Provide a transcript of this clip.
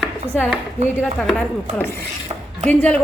చూసారా, నీట్గా తరగడానికి ముక్కలు వస్తాయి. గింజలు.